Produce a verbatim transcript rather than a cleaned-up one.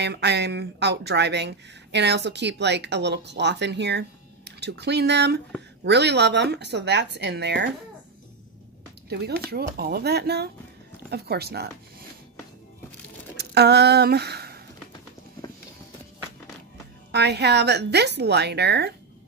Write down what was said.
I'm out driving, and I also keep like a little cloth in here to clean them. Really love them, so that's in there. Did we go through all of that now? Of course not. Um, I have this lighter.